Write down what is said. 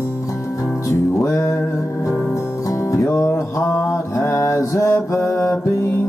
To where your heart has ever been.